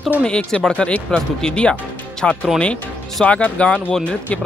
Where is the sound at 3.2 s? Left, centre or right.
Centre.